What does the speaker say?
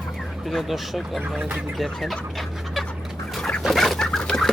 প্রিয় দর্শক, আপনারা যদি দেখেন।